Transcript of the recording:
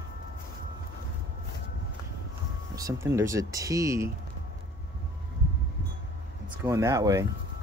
There's something, there's a T. It's going that way.